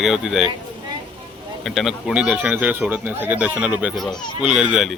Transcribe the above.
जागेवरतीच आहे, कारण त्यांना कोणी दर्शनासाठी सोडत नाही. सगळे दर्शनाला उभे आहेत. बघा, फुल गर्दी झाली.